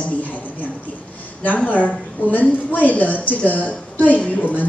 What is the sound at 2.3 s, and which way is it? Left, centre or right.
A woman's voice, left.